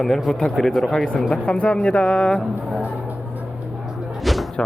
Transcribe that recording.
부탁드리도록 하겠습니다. 감사합니다. 자.